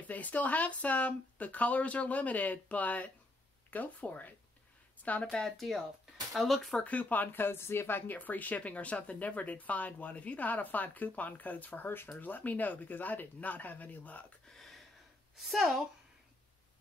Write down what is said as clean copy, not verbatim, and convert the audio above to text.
If they still have some, the colors are limited, but go for it. It's not a bad deal. I looked for coupon codes to see if I can get free shipping or something. Never did find one. If you know how to find coupon codes for Herrschner's, let me know, because I did not have any luck. So,